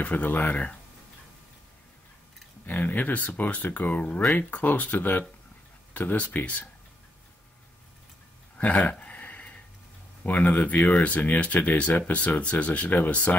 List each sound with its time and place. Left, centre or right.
0.0 s speech: left
2.6 s speech: left
8.5 s speech: left
8.9 s a sound: left
10.2 s speech: left